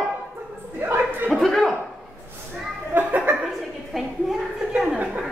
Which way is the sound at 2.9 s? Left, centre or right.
Right.